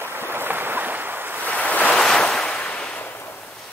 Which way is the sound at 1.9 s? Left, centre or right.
Centre.